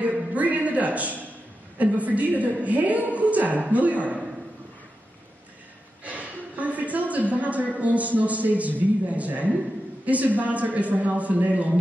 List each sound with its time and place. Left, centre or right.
0.0 s music: right
1.8 s a woman's voice: right
6.0 s a man's voice: right